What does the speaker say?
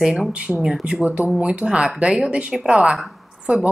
Não tinha. Esgotou muito rápido. Aí eu deixei pra lá. Foi bom.